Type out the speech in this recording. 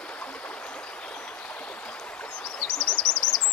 (no speech)